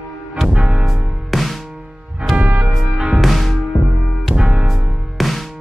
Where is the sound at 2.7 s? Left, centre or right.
Centre.